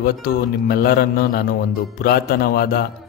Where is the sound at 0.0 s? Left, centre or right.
Left.